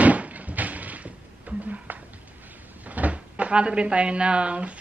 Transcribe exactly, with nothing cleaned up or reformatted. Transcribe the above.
Nakahanap rin tayo ng